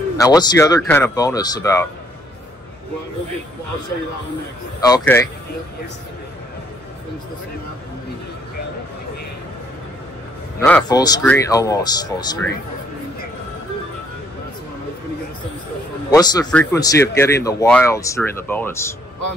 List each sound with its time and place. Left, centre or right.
0.2 s speech: centre
4.8 s speech: centre
10.6 s speech: centre
16.1 s speech: centre